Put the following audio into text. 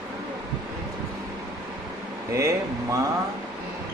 హే మా.